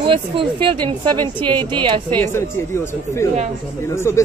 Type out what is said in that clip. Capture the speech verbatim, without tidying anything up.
It was fulfilled in seventy A D, I think. Yeah, seventy A D was fulfilled. Yeah. You know, so.